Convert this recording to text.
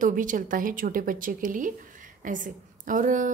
तो भी चलता है छोटे बच्चे के लिए ऐसे। और।